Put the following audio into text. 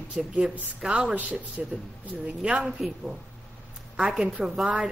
To give scholarships to the young people. I can provide.